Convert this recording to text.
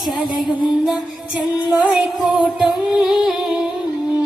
അലയുന്ന ചെന്നായ്ക്കൂട്ടം.